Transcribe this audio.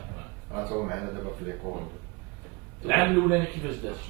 راه تا هو معنا دابا في l'école. العام الأولاني كيفاش داز؟